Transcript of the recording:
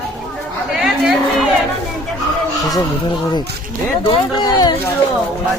সেসব ভিতরে করে।